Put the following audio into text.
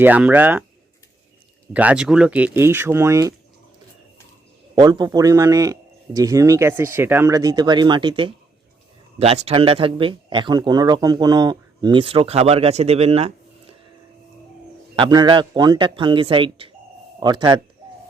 যে আমরা গাছগুলোকে এই সময়ে অল্প পরিমাণে যে হিউমিক অ্যাসিড সেটা আমরা দিতে পারি মাটিতে, গাছ ঠান্ডা থাকবে। এখন কোনো রকম কোনো মিশ্র খাবার গাছে দেবেন না। আপনারা কন্ট্যাক্ট ফাঙ্গিসাইড অর্থাৎ